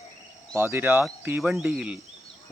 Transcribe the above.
പാതിരാ തീവണ്ടിയിൽ.